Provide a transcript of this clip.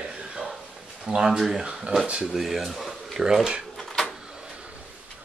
Laundry out to the garage.